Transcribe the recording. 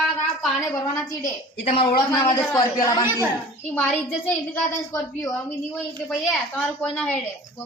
આ પાને ભરવાના ચીડે. એ તમારે ઓળખ ના વાદે સ્કોર્પિયો લાવવાની. એ મારી ઇજ્જત છે એટલે કાં સ્કોર્પિયો અમે નહીં હોય એટલે પછી તમારું કોઈ ના હેડે.